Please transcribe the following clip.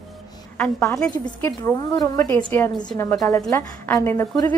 And Parle-G biscuit ரொம்ப ரொம்ப டேஸ்டியாக இருந்துச்சு நம்ம காலத்தில். அண்ட் இந்த குருவி